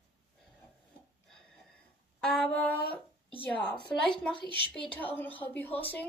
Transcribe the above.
Aber ja, vielleicht mache ich später auch noch Hobbyhorsing.